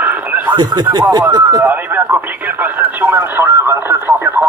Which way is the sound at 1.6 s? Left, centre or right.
Right.